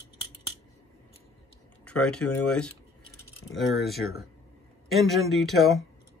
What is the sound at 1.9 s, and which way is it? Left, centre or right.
Speech, centre.